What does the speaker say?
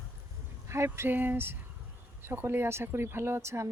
Hi friends, সকলেই আশা করি ভালো আছে। আমি।